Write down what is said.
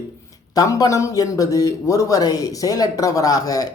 தம்பனம் என்பது ஒருவரை செயலற்றவராக